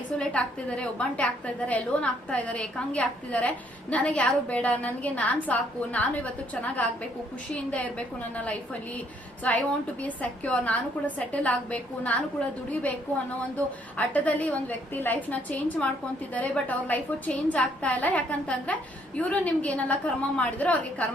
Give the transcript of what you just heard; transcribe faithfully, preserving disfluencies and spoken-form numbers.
Isolate ಆಗ್ತಿದ್ದಾರೆ, ಒಬ್ಬಂಟಿ ಆಗ್ತಾ ಇದ್ದಾರೆ, ಅಲೋನ್ ಆಗ್ತಾ ಇದ್ದಾರೆ, ಏಕಾಂಗಿ ಆಗ್ತಿದ್ದಾರೆ. ನನಗೆ ಯಾರು ಬೇಡ, ನನಗೆ ನಾನ್ ಸಾಕು, ನಾನು ಇವತ್ತು ಚೆನ್ನಾಗ್ ಆಗ್ಬೇಕು, ಖುಷಿಯಿಂದ ಇರ್ಬೇಕು ನನ್ನ ಲೈಫಲ್ಲಿ. So I want to be secure, ನಾನು ಕೂಡ ಸೆಟಲ್ ಆಗ್ಬೇಕು, ನಾನು ಕೂಡ ದುಡಿಬೇಕು ಅನ್ನೋ ಒಂದು ಹಠದಲ್ಲಿ ಒಂದು ವ್ಯಕ್ತಿ ಲೈಫ್ ನ ಚೇಂಜ್ ಮಾಡ್ಕೊಂತಿದ್ದಾರೆ. ಬಟ್ ಅವ್ರ ಲೈಫ್ ಚೇಂಜ್ ಆಗ್ತಾ ಇಲ್ಲ. ಯಾಕಂತಂದ್ರೆ ಇವರು ನಿಮ್ಗೆ ಏನೆಲ್ಲ ಕರ್ಮ ಮಾಡಿದ್ರು ಅವ್ರಿಗೆ ಕರ್ಮ.